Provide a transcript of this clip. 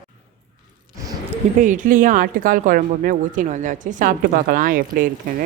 இப்போ இட்லியும் ஆட்டுக்கால் குழம்புமே ஊற்றின்னு வந்தாச்சு. சாப்பிட்டு பார்க்கலாம் எப்படி இருக்குன்னு.